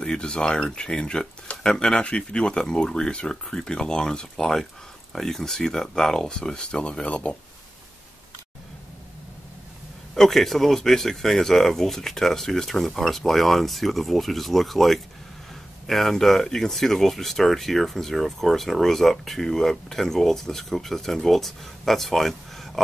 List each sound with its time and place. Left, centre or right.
0.0 s speech: centre
10.1 s speech: centre